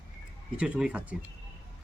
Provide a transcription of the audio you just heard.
ইঁচড় চিংড়ি খাচ্ছি।